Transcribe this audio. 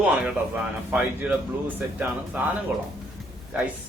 ആണ് കേട്ടോ സാധനം. 5Gയുടെ ബ്ലൂ സെറ്റ് ആണ്. സാധനം കൊള്ളാം ഗൈസ്.